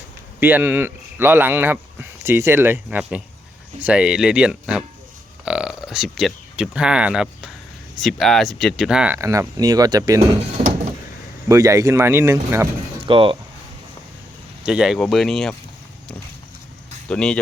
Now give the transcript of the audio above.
เปลี่ยนล้อหลังนะครับสี่เส้นเลยนะครับนี่ ใส่เรเดียนนะครับ17.5 นะครับ 10R 17.5 นะครับ นี่ก็จะเป็น เบอร์ใหญ่ขึ้นมานิดนึงนะครับ ก็ จะใหญ่กว่าเบอร์นี้ครับ ตัวนี้จะ